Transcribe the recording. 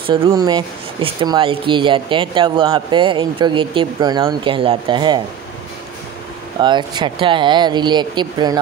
शुरू में इस्तेमाल किए जाते हैं, तब वहाँ पे इंट्रोगेटिव प्रोनाउन कहलाता है। और छठा है रिलेटिव।